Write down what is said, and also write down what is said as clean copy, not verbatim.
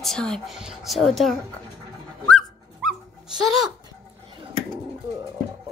Time so dark. Shut up!